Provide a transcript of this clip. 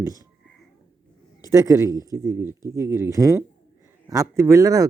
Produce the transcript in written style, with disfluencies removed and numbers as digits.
কিতা করি, কিতা করি, কিতা করি? হ্যাঁ, আত্মি বললে।